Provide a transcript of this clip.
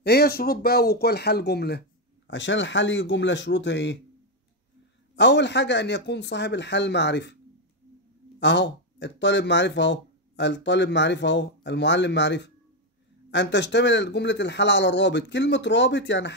إيه هي شروط بقى وقوع الحال جملة؟ عشان الحال يجي جملة شروطها إيه؟ أول حاجة أن يكون صاحب الحال معرفة. أهو الطالب معرفة أهو، الطالب معرفة أهو، المعلم معرفة. أن تشتمل جملة الحال على الرابط. كلمة رابط يعني.